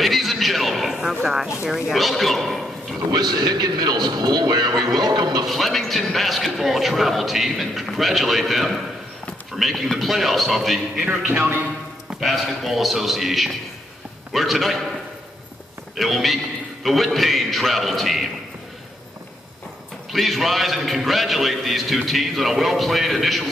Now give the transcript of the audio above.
Ladies and gentlemen, Oh gosh, here we go. Welcome to the Wissahickon Middle School, where we welcome the Flemington basketball travel team and congratulate them for making the playoffs of the Intercounty Basketball Association, where tonight they will meet the Whitpain travel team. Please rise and congratulate these two teams on a well-played initial